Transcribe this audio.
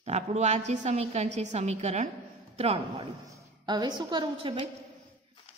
તો આપણું આ જે સમીકરણ છે, સમીકરણ 3 મળ્યું. હવે શું કરવું છે ભાઈ?